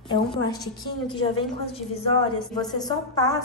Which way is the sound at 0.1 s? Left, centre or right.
Centre.